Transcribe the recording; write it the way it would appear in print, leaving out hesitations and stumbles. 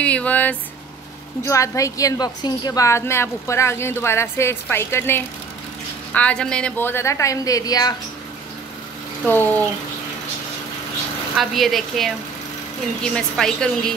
Viewers, Jawad भाई की unboxing के बाद मैं अब ऊपर आ गई हूँ दोबारा से सफाई करने। आज हमने इन्हें बहुत ज़्यादा टाइम दे दिया, तो अब ये देखें इनकी मैं सफाई करूँगी।